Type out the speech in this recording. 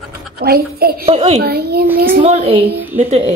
Why is it? Oy, oy. Small A, letter A.